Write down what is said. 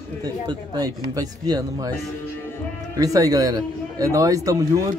Aí, pra mim vai esfriando mais. É isso aí, galera. É nóis, tamo junto.